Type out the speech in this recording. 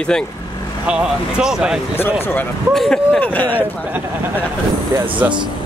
You think? Oh, Talk, mate. It's all right, man. Yeah, this is us.